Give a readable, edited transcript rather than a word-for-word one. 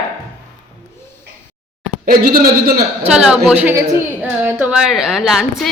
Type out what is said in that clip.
এই জুতো না, জুতো না। চলো বসে গেছি তোমার লাঞ্চে।